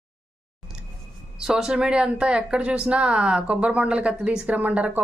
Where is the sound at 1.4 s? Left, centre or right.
Centre.